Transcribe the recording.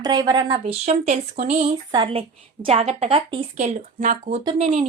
Driver అన్న విషయం తెలుసుకుని, సర్లే జాగ్రత్తగా తీసుకెళ్ళు, నా కూతుర్ని నేను.